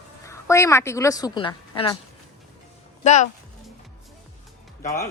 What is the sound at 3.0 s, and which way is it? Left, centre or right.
Speech, centre.